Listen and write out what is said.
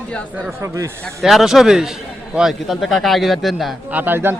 1320। 1320। কয় কি, তাহলে তো কাকা আগে যেতেন না, 28 দান।